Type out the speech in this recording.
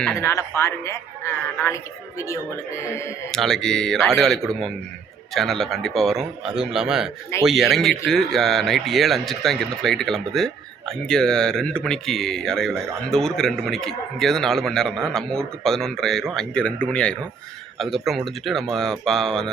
அதனால பாருங்க. நாளைக்கு ஃபுல் வீடியோ உங்களுக்கு. நாளைக்கு ஆடுகாலி குடும்பம் சேனலில் கண்டிப்பாக வரும். அதுவும் இல்லாமல் போய் இறங்கிட்டு நைட்டு 7:05க்கு தான் இங்கேருந்து ஃப்ளைட்டு கிளம்புது. அங்கே 2 மணிக்கு அரைவல் ஆயிரும். அந்த ஊருக்கு 2 மணிக்கு. இங்கேருந்து 4 மணி நேரம் தான். நம்ம ஊருக்கு 11:30 ஆயிரும். அங்கே 2 மணி ஆயிரும். அதுக்கப்புறம் முடிஞ்சுட்டு நம்ம.